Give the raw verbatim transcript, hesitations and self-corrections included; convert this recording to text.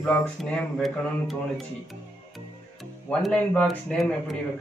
Blocks name வைக்கணும்னு தோணுச்சு? One line blocks name எப்படி வைக்க?